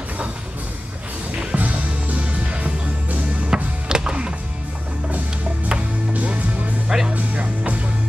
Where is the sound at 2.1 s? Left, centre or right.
Right.